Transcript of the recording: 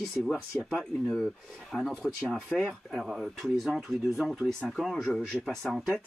C'est voir s'il n'y a pas un entretien à faire. Alors tous les ans, tous les 2 ans ou tous les 5 ans, je n'ai pas ça en tête.